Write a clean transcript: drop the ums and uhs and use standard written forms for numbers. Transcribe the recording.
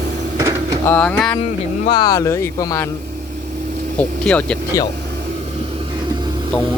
งานเห็นว่าเหลืออีกประมาณ 6 เที่ยว 7 เที่ยว ตรง